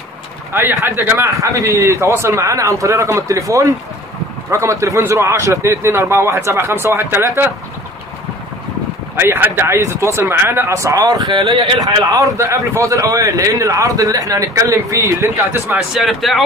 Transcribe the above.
اي حد يا جماعة حابب يتواصل معانا عن طريق رقم التليفون، رقم التليفون 010 2241 7513. اي حد عايز يتواصل معانا، أسعار خيالية، الحق العرض قبل فوات الأوان، لأن العرض اللي إحنا هنتكلم فيه اللي انت هتسمع السعر بتاعه.